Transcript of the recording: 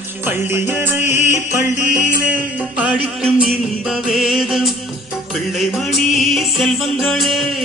பள்ளியறை பள்ளியிலே படிக்கும் இன்ப வேதம், பிள்ளைமணி செல்வங்களே.